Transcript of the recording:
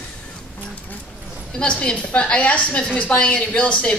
He must be in front. I asked him if he was buying any real estate.